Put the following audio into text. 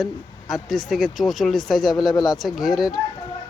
38 থেকে 44 size available আছে। ঘেরের।